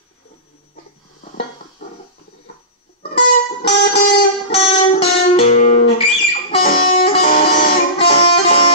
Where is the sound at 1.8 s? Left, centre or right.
Left.